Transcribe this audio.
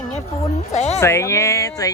Zeiz nyei, zeiz